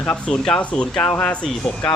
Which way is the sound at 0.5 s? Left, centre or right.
Left.